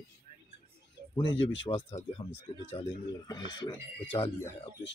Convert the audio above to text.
उन्हें ये विश्वास था कि हम इसको बचा लेंगे और हमने इसे बचा लिया है। ऑपरेशन।